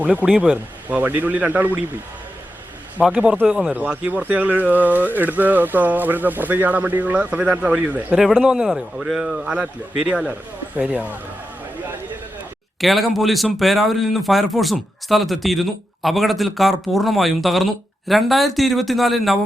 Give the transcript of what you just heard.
പുള്ളി കുടുങ്ങിപ്പോയിരുന്നു. വണ്ടിയിനുള്ളിൽ രണ്ടാൾ കുടുങ്ങിപ്പോയി. ബാക്കി പുറത്ത് വന്നിരുന്നു. ബാക്കി പുറത്ത് ഞങ്ങൾ എടുത്ത് അവർ പുറത്തേക്ക് ചാടാൻ വേണ്ടിയുള്ള സംവിധാനത്തിൽ അവരിരുന്നത്. ഇവരെവിടെ നിന്ന് വന്നതെന്നറിയോ? അവർ ആലാറ്റില്ല, പെരിയ ആലാറ്. ശരിയാണ്. കേളകം പോലീസും പേരാവൂരിൽ നിന്നും ഫയർഫോഴ്സും സ്ഥലത്തെത്തിയിരുന്നു. അപകടത്തിൽ കാർ പൂർണ്ണമായും തകർന്നു. 2024 നവംബർ.